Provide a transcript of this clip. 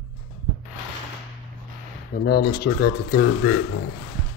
And now let's check out the third bedroom.